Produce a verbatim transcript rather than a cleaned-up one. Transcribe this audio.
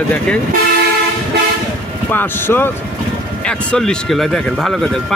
দেখেন পাঁচশো একচল্লিশ কিলো, দেখেন ভালো করে দেখেন।